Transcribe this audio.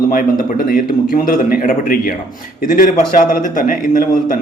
അതുമായി ബന്ധപ്പെട്ട് നേരിട്ട് മുഖ്യമന്ത്രി തന്നെ ഇടപെട്ടിരിക്കുകയാണ്. ഇതിന്റെ ഒരു പശ്ചാത്തലത്തിൽ തന്നെ ഇന്നലെ മുതൽ തന്നെ